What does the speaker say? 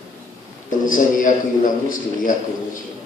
Не несе ніякої нагрузки, ніякої нічого.